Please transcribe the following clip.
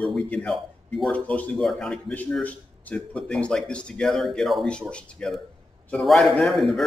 Where we can help. He works closely with our county commissioners to put things like this together, get our resources together. To the right of him, in the very